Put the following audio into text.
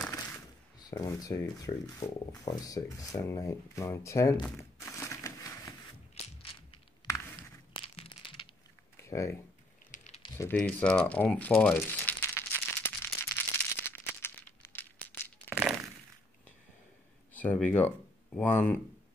So 1, 2, 3, 4, 5, 6, 7, 8, 9, 10. Okay, so these are on fives. So we got 1,